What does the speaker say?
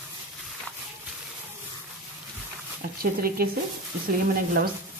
अच्छे तरीके से, इसलिए मैंने ग्लव्स।